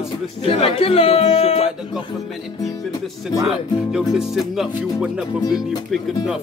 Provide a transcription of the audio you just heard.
Listen up. Killer. The reason why the government ain't even listen up. Yo, listen up, you were never really big enough.